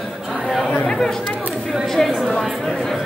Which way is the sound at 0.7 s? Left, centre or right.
Left.